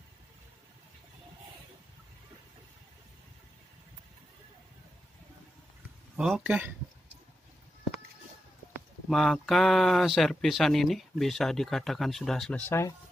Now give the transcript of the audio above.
Oke, maka servisan ini bisa dikatakan sudah selesai.